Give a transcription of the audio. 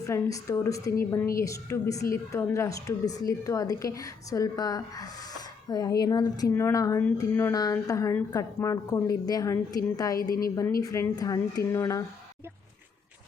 Friends, ತೋರಿಸ್ತೀನಿ ಬನ್ನಿ. ಎಷ್ಟು ಬಿಸಿಲಿತ್ತು ಅಂದರೆ ಅಷ್ಟು ಬಿಸಿಲಿತ್ತು. ಅದಕ್ಕೆ ಸ್ವಲ್ಪ ಏನಾದರೂ ತಿನ್ನೋಣ, ಹಣ್ಣು ತಿನ್ನೋಣ ಅಂತ ಹಣ್ಣು ಕಟ್ ಮಾಡ್ಕೊಂಡಿದ್ದೆ. ಹಣ್ಣು ತಿಂತಾಯಿದ್ದೀನಿ. ಬನ್ನಿ ಫ್ರೆಂಡ್ಸ್, ಹಣ್ಣು ತಿನ್ನೋಣ.